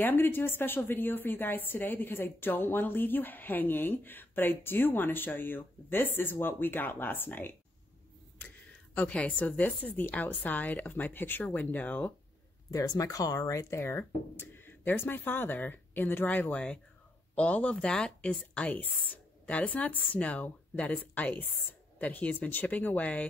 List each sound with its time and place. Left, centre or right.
0.0 s a woman's voice: left
9.1 s speech: left
10.4 s chopping: left
13.5 s a woman's voice: left
20.0 s chopping: left
22.0 s speech: left
22.5 s chopping: left